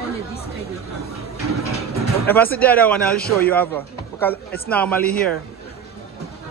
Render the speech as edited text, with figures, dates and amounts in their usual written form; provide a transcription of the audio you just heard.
If I see the other one, I'll show you, Ava, because it's normally here.